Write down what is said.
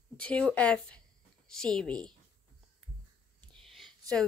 2FCB. So